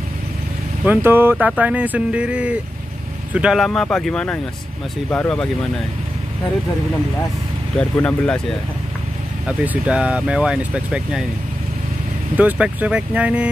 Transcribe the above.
Untuk Tata ini sendiri sudah lama apa gimana Mas? Masih baru apa gimana? Dari 2016. 2016 ya. Tapi sudah mewah ini spek-speknya ini. Untuk spek-speknya ini.